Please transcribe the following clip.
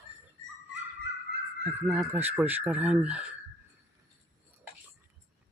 এখনো আকাশ পরিষ্কার হয়নি।